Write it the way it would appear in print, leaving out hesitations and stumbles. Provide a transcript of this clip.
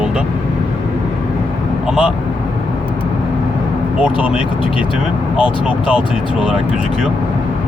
Yolda. Ama ortalama yakıt tüketimim 6.6 litre olarak gözüküyor.